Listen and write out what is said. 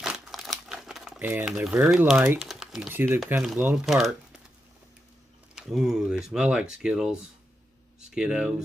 And they're very light. You can see they've kind of blown apart. Ooh, they smell like Skittles. Skiddos.